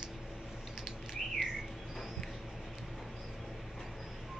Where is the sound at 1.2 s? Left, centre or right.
Centre.